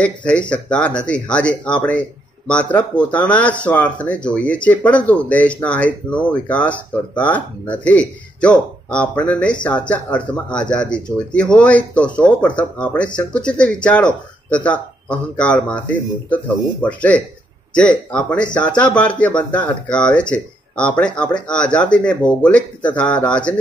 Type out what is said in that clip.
એક થઈ શકતા નથી. આજે આપણે માત્ર પોતાના સ્વાર્થને જોઈએ છીએ, પરંતુ દેશના હિતનો વિકાસ કરતા નથી. જો આપણને સાચા અર્થમાં આઝાદી જોઈતી હોય તો સૌ પ્રથમ આપણે સંકુચિત વિચારો તથા અહંકારમાંથી મુક્ત થવું પડશે, જે આપણે સાચા ભારતીય બનતા અટકાવે છે. આપણે આઝાદીને ભૌગોલિક તથા રાજનીતિક.